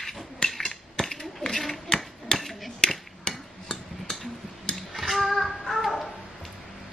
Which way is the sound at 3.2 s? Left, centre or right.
Left.